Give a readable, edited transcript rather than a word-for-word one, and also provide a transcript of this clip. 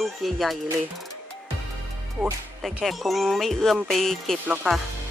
ลูกใหญ่ๆเลย โอ้แต่แขกคงไม่เอื้อมไปเก็บหรอกค่ะ